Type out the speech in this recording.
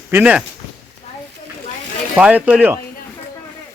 പിന്നെ പായത്തൊലിയോ?